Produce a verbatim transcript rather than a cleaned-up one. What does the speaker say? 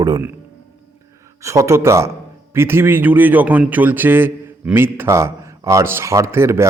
করুন। সততা পৃথিবী জুড়ে যখন চলছে মিথ্যা আর স্বার্থের।